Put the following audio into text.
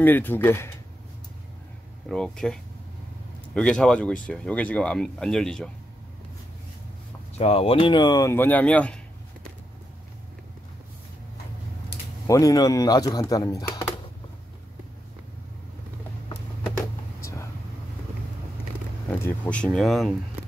10mm 두 개 이렇게 요게 잡아주고 있어요. 요게 지금 안 열리죠. 자, 원인은 뭐냐면, 원인은 아주 간단합니다. 자, 여기 보시면.